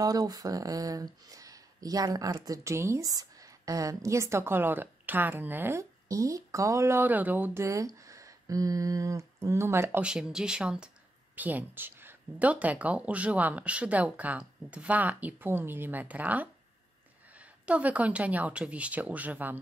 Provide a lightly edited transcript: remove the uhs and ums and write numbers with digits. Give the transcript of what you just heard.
Kolorów YarnArt Jeans. Jest to kolor czarny i kolor rudy numer 85. Do tego użyłam szydełka 2,5 mm. Do wykończenia oczywiście używam